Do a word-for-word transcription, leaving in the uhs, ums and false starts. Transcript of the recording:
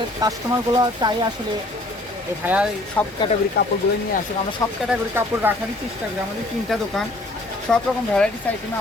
কাস্টমারগুলো চাই আসলে এ ভাইয়া সব ক্যাটাগরি কাপড়গুলো নিয়ে আসুক। আমরা সব ক্যাটাগরি কাপড় রাখারই চেষ্টা করি। আমাদের তিনটা দোকান, সব রকম ভ্যারাইটিস আইটেম।